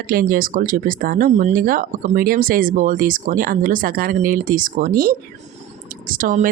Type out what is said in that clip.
Clean చేసుకోవాలో చూపిస్తాను. ముందుగా ఒక medium size bowl తీసుకొని అందులో సగానికి నీళ్ళు తీసుకొని స్టవ్ మీద.